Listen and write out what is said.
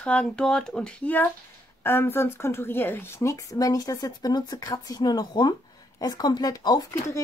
Dort und hier. Sonst konturiere ich nichts. Wenn ich das jetzt benutze, kratze ich nur noch rum. Er ist komplett aufgedreht.